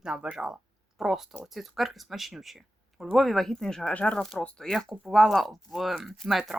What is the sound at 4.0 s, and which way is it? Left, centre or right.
Speech, left.